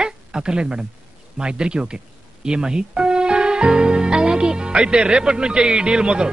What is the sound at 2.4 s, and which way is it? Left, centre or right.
Music, centre.